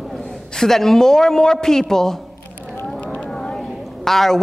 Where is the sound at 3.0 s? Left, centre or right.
Left.